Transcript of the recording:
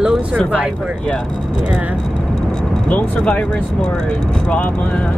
Lone Survivor. Yeah. Yeah. Lone Survivor is more drama.